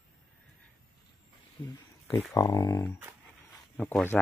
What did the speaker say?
Cây cò nó có.